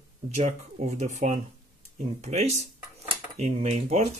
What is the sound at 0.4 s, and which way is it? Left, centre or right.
Speech, right.